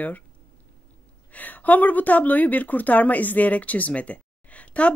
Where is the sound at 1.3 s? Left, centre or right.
Left.